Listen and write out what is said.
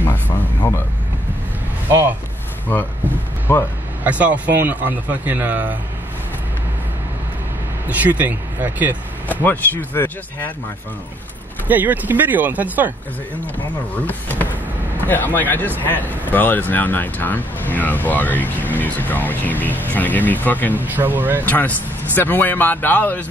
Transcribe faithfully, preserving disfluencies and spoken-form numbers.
My phone. Hold up. Oh. What? What? I saw a phone on the fucking, uh, the shoe thing at Kith. What shoe thing? I just had my phone. Yeah, you were taking video inside the store. Is it in the, on the roof? Yeah, I'm like, I just had it. Well, it is now nighttime. You know, the vlogger, you keep the music going. We can't be trying to get me fucking in trouble, right? Trying to step away my dollars.